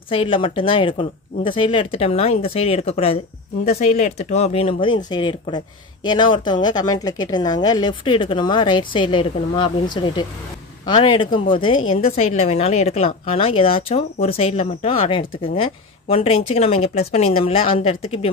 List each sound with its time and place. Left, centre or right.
0.1 s speech: left
11.7 s a woman's voice: left
12.0 s speech: left